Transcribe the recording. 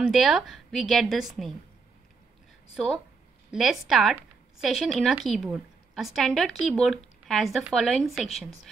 There we get this name. So let's start session in a keyboard. A standard keyboard has the following sections.